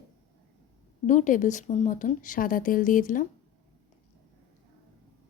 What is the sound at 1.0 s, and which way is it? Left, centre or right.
Speech, left.